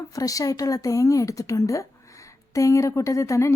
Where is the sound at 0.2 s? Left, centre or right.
Left.